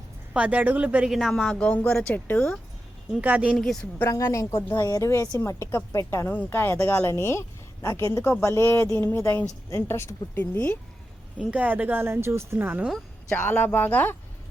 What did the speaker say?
10 అడుగులు పెరిగిన మా గోంగూర చెట్టు. ఇంకా దీనికి శుభ్రంగా నేను కొద్దిగా ఎరువేసి మట్టి కప్పు పెట్టాను, ఇంకా ఎదగాలని. నాకెందుకో భలే దీని మీద ఇంట్రెస్ట్ పుట్టింది, ఇంకా ఎదగాలని చూస్తున్నాను. చాలా బాగా.